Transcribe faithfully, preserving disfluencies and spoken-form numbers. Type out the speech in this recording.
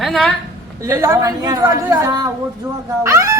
હે ના લીલાભાઈ પૂછવા જોઈએ. આ ઓટ જો કા ઓટ.